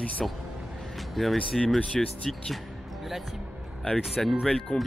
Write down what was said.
Glissant. Vous avez ici Monsieur Stick De la team. Avec sa nouvelle combi.